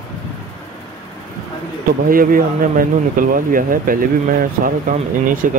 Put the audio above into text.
तो भाई अभी हमने मेनू निकलवा लिया है, पहले भी मैं सारा काम इन्हीं से।